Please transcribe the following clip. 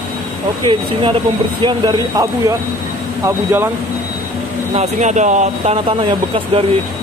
Oke, di sini ada pembersihan dari abu ya, abu jalan. Nah, sini ada tanah-tanah ya bekas dari